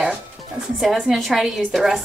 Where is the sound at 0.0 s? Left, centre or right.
Centre.